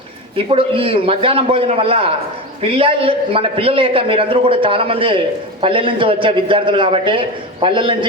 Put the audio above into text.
ఇప్పుడు ఈ మధ్యాహ్నం భోజనం వల్ల మన పిల్లల యొక్క మీరందరూ కూడా చాలామంది పల్లెల నుంచి వచ్చే విద్యార్థులు కాబట్టి పల్లెల నుంచి.